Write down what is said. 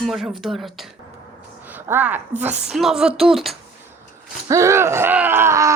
Може вдарити. А, ви знову тут.